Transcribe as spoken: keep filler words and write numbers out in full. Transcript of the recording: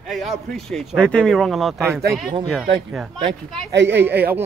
Hey, I appreciate y'all. They take me wrong a lot of times. Hey, thank you, homie. Thank you. Yeah, yeah. Thank you. Hey, hey, hey, I want.